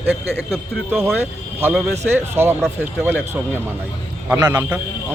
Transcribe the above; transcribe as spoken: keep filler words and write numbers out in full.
এক- একত্রিত হয়ে ভালোবেসে সব আমরা ফেস্টিভ্যাল একসঙ্গে মানাই। আপনার নামটা?